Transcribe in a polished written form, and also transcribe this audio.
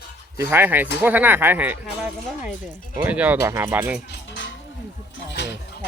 สิขายให้สิโฆษณาขายให้ 5 บาทก็บ่ให้เด้อ โอ้ยเจ้าต่อ5 บาทหนึง 20 บาท.